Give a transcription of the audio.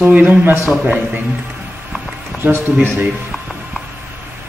So we don't mess up anything, just to be safe.